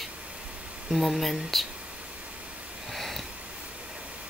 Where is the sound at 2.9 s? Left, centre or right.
Centre.